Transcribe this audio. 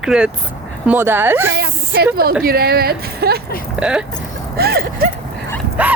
Secret model. Şey yaptım, catwalk yürü, evet.